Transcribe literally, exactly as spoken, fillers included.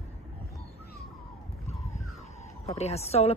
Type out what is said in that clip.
Property has solar